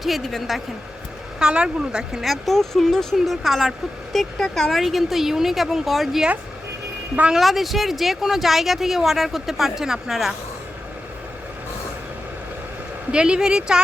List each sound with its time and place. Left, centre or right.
0.0 s speech: centre
1.4 s speech: centre
2.2 s speech: centre
3.4 s speech: centre
7.3 s speech: centre
13.1 s speech: centre